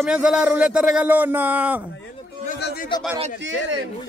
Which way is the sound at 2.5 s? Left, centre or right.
Left.